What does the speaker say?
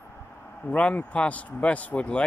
Ran past Bestwood Lake.